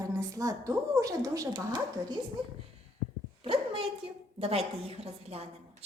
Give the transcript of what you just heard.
Принесла дуже-дуже багато різних предметів. Давайте їх розглянемо.